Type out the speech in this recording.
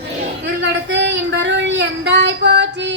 இருகடுத்து இன்பருள் எந்தாய் போற்றி.